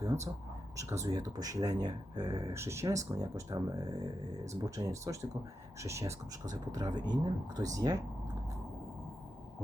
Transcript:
Przekazuje to posilenie chrześcijańsko, nie jakoś tam zboczenie czy coś, tylko chrześcijańsko przekazuje potrawy innym, ktoś zje.